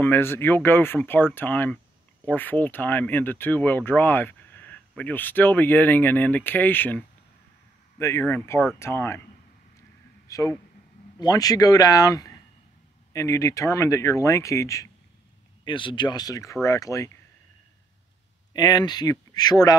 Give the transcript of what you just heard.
Is that you'll go from part-time or full-time into two-wheel drive, but you'll still be getting an indication that you're in part-time. So once you go down and you determine that your linkage is adjusted correctly and you short out